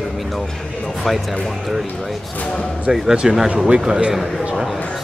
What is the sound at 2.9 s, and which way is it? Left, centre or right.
A man's voice, centre.